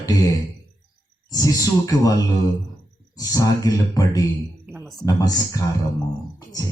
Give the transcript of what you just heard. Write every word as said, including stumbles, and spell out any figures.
అంటే శిశువుకి వాళ్ళు సాగిలపడి నమస్కారము.